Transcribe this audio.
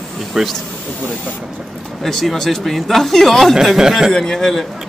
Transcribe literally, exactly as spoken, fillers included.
In questo. Oppure zacca, zacca, zacca. Eh sì, ma sei spenta ogni volta con quella di Daniele.